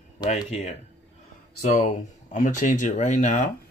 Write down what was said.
Right here. So I'm gonna change it right now.